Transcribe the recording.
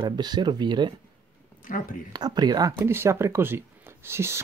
Dovrebbe servire aprire. Aprire. Ah, quindi si apre così. Si